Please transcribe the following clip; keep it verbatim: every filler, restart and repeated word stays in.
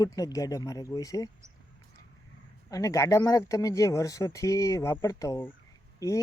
ફૂટનો જ ગાડા માર્ગ હોય છે. અને ગાડા માર્ગ તમે જે વર્ષોથી વાપરતા હો એ.